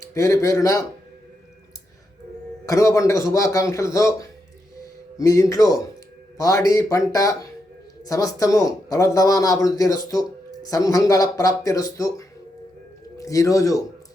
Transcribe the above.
పేరు పేరున కనుమ పండుగ శుభాకాంక్షలతో మీ ఇంట్లో పాడి పంట సమస్తము ప్రవర్ధమానాభివృద్ధి రస్తు, సన్మంగళ ప్రాప్తి రస్తు. ఈరోజు.